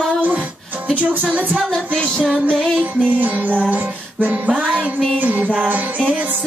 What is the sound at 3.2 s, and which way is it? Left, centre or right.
Music, right.